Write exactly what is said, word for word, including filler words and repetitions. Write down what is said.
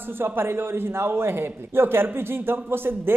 Se o seu aparelho é original ou é réplica. E eu quero pedir então que você dê